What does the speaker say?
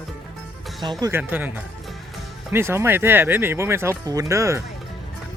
เสาคือกันตัวนั้นน่ะ นี่เสาไม้แท้เด้นี่บ่แม่นเสาปูนเด้อ